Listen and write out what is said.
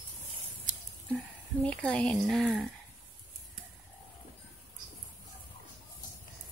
ไม่เคยเห็นหน้า